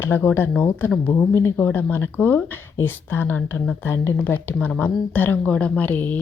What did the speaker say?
కూడా నూతన భూమిని కూడా మనకు ఇస్తానంటున్న తండ్రిని బట్టి మనం అందరం కూడా మరి.